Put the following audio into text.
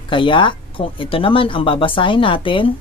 Kaya, kung ito naman ang babasahin natin,